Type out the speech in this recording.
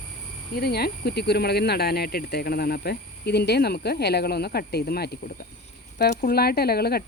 ഇത് ഞാൻ കുറ്റിക്കുരുമുളകിന് നടാനായിട്ട് എടുത്തേക്കണതാണ്. അപ്പോൾ ഇതിന്റെ നമുക്ക് ഇലകളൊന്ന് കട്ട് ചെയ്ത് മാറ്റി കൊടുക്കാം. അപ്പോൾ ഫുള്ളായിട്ട് ഇലകൾ കട്ട്